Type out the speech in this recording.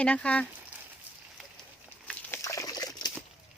นะคะ